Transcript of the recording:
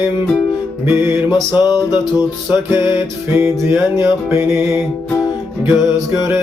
Bir masalda tutsak et, fidyen yap beni. Göz göre.